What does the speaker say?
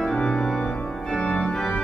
(no speech)